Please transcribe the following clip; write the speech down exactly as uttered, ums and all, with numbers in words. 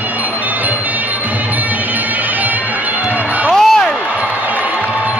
โอ้ย